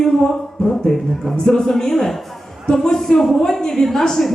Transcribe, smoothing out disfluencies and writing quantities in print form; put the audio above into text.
Його противникам. Зрозуміли? Тому сьогодні від наших